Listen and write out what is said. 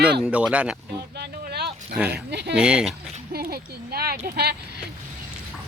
นู่นโดดแล้วเนี่ย โดดมานู่นแล้ว นี่ กินได้แก